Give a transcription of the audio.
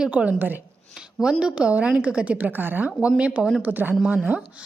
ತಿಳ್ಕೊಳ್ಳೋಣ ಬರ್ರಿ. ಒಂದು ಪೌರಾಣಿಕ ಕಥೆ ಪ್ರಕಾರ ಒಮ್ಮೆ ಪವನಪುತ್ರ ಹನುಮಾನ.